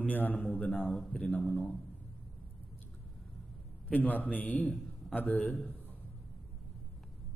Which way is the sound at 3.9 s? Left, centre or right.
Left.